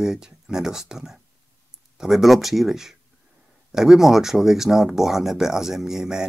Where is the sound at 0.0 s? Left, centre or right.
Centre.